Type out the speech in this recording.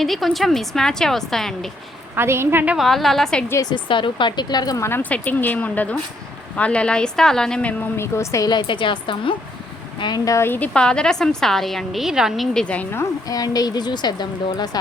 ఇది కొంచెం మిస్ మ్యాచే వస్తాయండి. అదేంటంటే వాళ్ళు అలా సెట్ చేసి ఇస్తారు, పర్టికులర్గా మనం సెట్టింగ్ ఏమి ఉండదు. వాళ్ళు ఎలా ఇస్తే అలానే మేము మీకు సేల్ అయితే చేస్తాము. అండ్ ఇది పాదరసం శారీ అండి, running design. And ఇది చూసేద్దాం డోలా.